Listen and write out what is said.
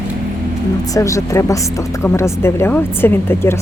Ну, це вже треба з татком роздивлятися, він тоді.